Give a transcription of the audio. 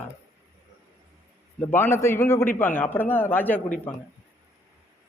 இந்த பானத்தை இவங்க குடிப்பாங்க, அப்புறம் தான் ராஜா குடிப்பாங்க.